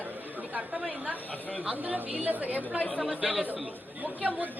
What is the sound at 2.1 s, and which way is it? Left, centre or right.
Speech, right.